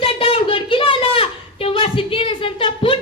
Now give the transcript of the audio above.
चड्डा उघडकीला आला तेव्हा सिद्धीने संतापून.